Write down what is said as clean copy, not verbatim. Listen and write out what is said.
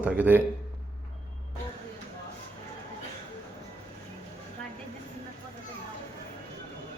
ಆಗಿದೆ.